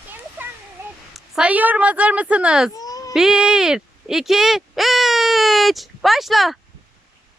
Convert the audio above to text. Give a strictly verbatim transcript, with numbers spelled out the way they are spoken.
Sayıyorum, hazır mısınız? Bir, iki, üç. Başla.